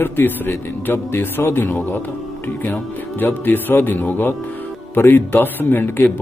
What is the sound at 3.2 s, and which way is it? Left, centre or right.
A man's voice, left.